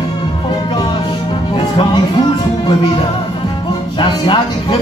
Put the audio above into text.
Jetzt kommt die Fußhupe wieder. Das Jahr die.